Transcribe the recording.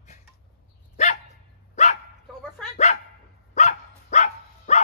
Clover front.